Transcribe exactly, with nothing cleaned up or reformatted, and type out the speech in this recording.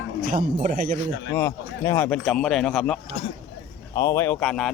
จำบ่ได้จะ เออในห้อยเพิ่นจำบ่ได้เนาะครับเนาะ เอาไว้โอกาสหน้า